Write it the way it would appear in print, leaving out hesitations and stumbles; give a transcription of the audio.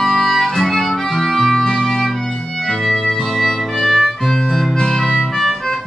(no speech)